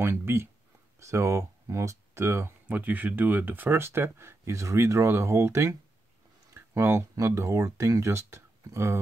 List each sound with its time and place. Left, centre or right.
0.0 s speech: right
2.7 s speech: right